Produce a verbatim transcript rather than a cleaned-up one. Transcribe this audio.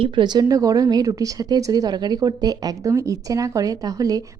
এই প্রচণ্ড গরমে রুটির সাথে যদি তরকারি করতে একদমই ইচ্ছে না করে, তাহলে।